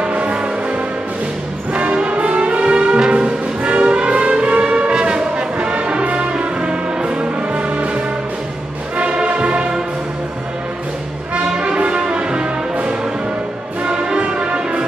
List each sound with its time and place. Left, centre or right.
0.0 s music: right
1.7 s brass instrument: right
8.9 s music: right
11.3 s brass instrument: right
13.8 s music: right